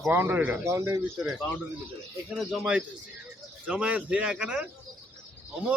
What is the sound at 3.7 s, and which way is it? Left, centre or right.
Speech, centre.